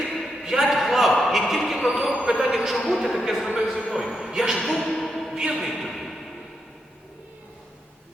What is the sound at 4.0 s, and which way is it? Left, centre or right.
Speech, centre.